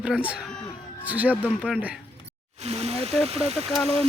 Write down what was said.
Friends చూసేద్దాం పండి. మనమైతే ఎప్పుడైతే కాలువ.